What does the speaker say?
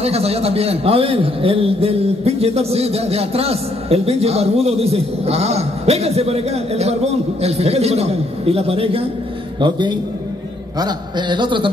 Parejas allá también. A ver, el del pinche taco. Sí, de atrás. El pinche barbudo dice. Ajá. Véngase por acá, el barbón. El filipino. Véngase por acá. ¿Y la pareja? Ok. Ahora, el otro también.